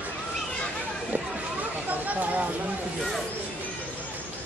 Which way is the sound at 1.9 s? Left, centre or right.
Right.